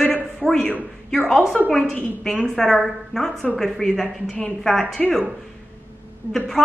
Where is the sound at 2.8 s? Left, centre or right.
Centre.